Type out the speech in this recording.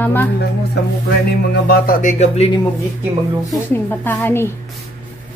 Mama. Mo sa mukha ni mga bata di gabli ni mo giki magluto. Sus ning bataan ni.